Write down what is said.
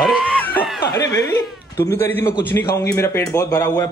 अरे बेबी, तुम भी करी थी मैं कुछ नहीं खाऊंगी, मेरा पेट बहुत भरा हुआ है।